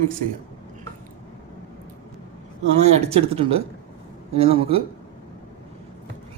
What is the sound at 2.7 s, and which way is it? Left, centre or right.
A man's voice, right.